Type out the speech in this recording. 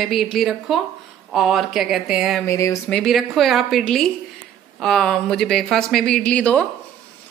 भी इडली रखो और क्या कहते हैं मेरे उसमें भी रखो आप इडली, मुझे ब्रेकफास्ट में भी इडली दो।